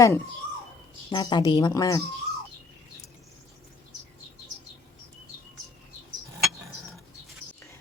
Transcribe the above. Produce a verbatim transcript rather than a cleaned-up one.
อนๆ หน้าตาดีมากๆ